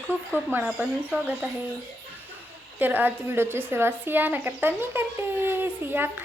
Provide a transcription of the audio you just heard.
खूप खूप मनापासून स्वागत आहे. तर आज व्हिडिओची सुरुवात सिया न करता मी करते. सिया.